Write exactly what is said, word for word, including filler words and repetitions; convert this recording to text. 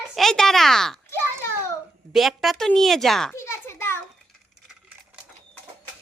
এই দাঁড়া, কি হলো? ব্যাগটা তো নিয়ে যা। ঠিক আছে, দাও।